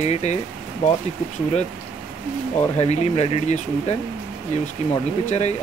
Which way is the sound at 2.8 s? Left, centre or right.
Left.